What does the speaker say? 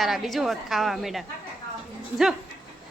બીજું હોત ખાવા મેડા જો.